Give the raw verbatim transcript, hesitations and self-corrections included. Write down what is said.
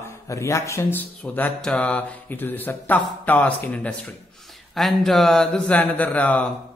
reactions, so that uh, it is a tough task in industry. And uh, this is another uh,